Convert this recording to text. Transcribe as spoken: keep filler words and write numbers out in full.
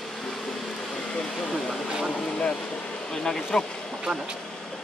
ណាគេជ្រុះមកខ្លះណា។